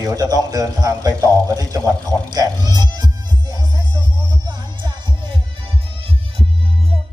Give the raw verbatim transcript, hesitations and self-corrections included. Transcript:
ดี๋ยวจะต้องเดินทางไปต่อกันที่จังหวัดขอนแก่น เสียงแซกโซโฟนหวานๆจากคุณเอก